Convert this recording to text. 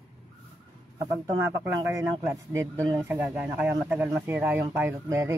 Kapag tumapak lang kayo ng clutch, dead doon lang siya gagana. Kaya matagal masira yung pilot bearing.